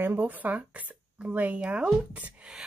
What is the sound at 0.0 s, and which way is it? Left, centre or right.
Speech, right.